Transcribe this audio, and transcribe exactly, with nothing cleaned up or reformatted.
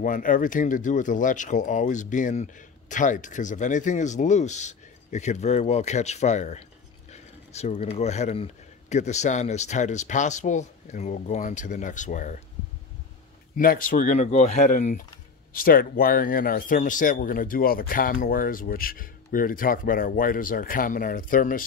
Want everything to do with electrical always being tight, 'cause if anything is loose, it could very well catch fire. So we're gonna go ahead and get this on as tight as possible, and we'll go on to the next wire. Next, we're gonna go ahead and start wiring in our thermostat. We're gonna do all the common wires, which we already talked about. Our white is our common, our thermostat.